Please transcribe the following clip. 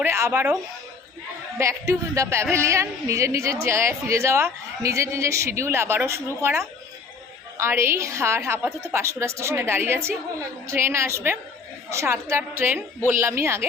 করে আবারও back to the pavilion, নিজের নিজের জায়গায় ফিরে যাওয়া, নিজের নিজের শিডিউল আবারও শুরু করা। আর আপাতত পাঁশকুড়া স্টেশনে দাঁড়িয়ে আছি। ট্রেন আসবে 7টার ট্রেন, বললামই আগে।